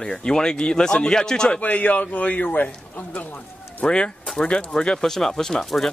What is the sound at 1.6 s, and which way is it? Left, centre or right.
Speech, left.